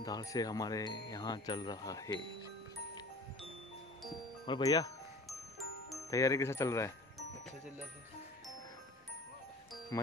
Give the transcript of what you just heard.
धार से हमारे यहाँ चल रहा है। और भैया, तैयारी कैसा चल रहा है? अच्छा चल रहा है।